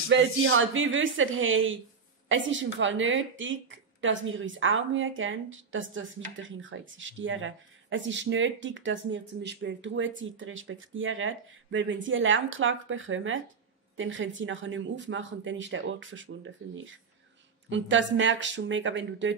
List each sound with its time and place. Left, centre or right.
0.1 s a woman's voice: right